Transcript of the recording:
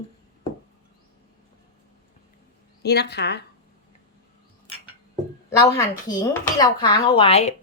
นี่นะคะ เราหั่นขิงที่เราค้างเอาไว้